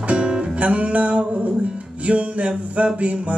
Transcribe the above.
And now you'll never be mine.